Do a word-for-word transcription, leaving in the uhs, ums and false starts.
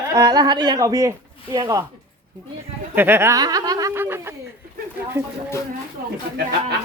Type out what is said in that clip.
อ่ารหัสอีหยังก่อนพี่อีหยังก่อน นี่ค่ะ เรามาดูนะคะกล่องสัญญาณ